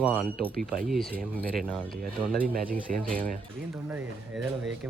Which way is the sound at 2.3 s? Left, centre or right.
Right.